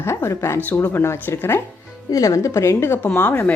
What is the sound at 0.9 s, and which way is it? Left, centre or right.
Speech, left.